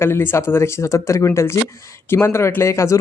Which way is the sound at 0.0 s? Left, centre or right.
Left.